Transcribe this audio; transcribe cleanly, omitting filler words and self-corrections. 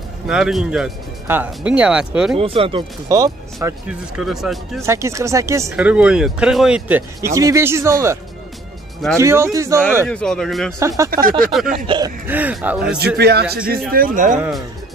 Nariginga aytdik. Ha, bunga ham aytib qo'ying. 99. Xo'p. 848 848 40 17. 40 17. 2500 dollar. 2600 dollar. Narigini savdo qilyapsiz. Ha, unisi Jupi yaxshi deysiz-da. Ha.